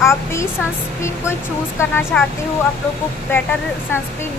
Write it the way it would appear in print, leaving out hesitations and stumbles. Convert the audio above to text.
आप भी सनस्क्रीन कोई चूज़ करना चाहते हो, आप लोग को बेटर सनस्क्रीन।